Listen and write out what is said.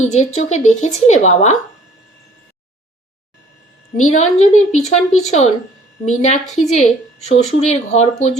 নিজের চোখে দেখেছিলে বাবা? নিরঞ্জনের পিছন পিছন মীনাক্ষী যে শ্বশুরের ঘর পর্যন্ত।